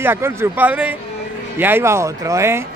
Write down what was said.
Con su padre. Y ahí va otro, ¿eh?